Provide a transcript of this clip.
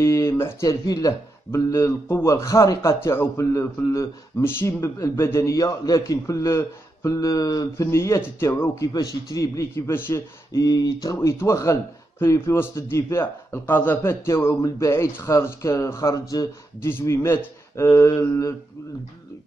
محترفين له بالقوة الخارقة تاعو في ماشي البدنية، لكن في الفنيات تاعو، كيفاش يتريبلي، كيفاش يتوغل في وسط الدفاع، القذافات تاعو من البعيد خارج 18 متر.